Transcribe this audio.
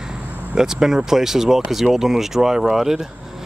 That's been replaced as well because the old one was dry rotted.